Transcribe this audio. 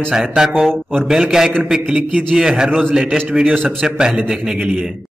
सहायता को और बेल के आइकन पे क्लिक कीजिए हर रोज लेटेस्ट वीडियो सबसे पहले देखने के लिए।